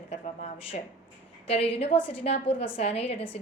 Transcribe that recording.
કરવામાં આવશે. ત્યારે યુનિવર્સિટીના પૂર્વ સેનેટ અને